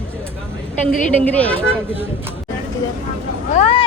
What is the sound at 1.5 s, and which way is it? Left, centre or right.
Speech, centre.